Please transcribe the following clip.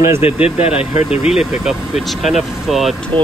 As they did that, I heard the relay pick up, which kind of told